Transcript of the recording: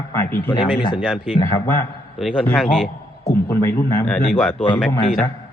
ปลายปีที่แล้ว ตัวนี้ไม่มีสัญญาณ peak นะครับว่า ตัวนี้ค่อนข้างดี โดยเฉพาะกลุ่มคนวัยรุ่นนะ ดีกว่าตัว อายุประมาณ Mackie นะ สัก